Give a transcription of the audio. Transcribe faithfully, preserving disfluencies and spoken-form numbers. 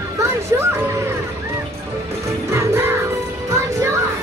Bonjour. Hello. Bonjour.